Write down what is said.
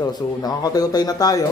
So nakakatay-utay na tayo.